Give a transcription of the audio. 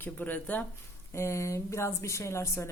Burada biraz bir şeyler söylemek.